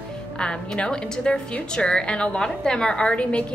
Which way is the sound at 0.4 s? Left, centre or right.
Centre.